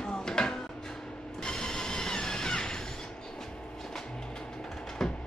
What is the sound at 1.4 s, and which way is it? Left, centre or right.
Printer, centre.